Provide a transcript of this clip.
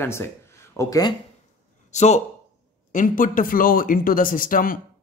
Can say. Okay, so input flow into the system.